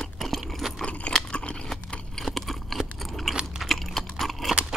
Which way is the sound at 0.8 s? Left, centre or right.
Left.